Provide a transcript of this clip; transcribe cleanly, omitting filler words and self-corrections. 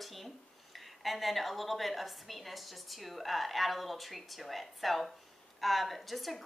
And then a little bit of sweetness just to add a little treat to it. So just a